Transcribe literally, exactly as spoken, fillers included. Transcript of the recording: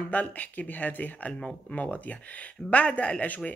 نضل احكي بهذه المواضيع. بعد الأجواء.